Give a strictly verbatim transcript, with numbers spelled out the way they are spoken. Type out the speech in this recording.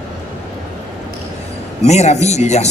Meraviglia.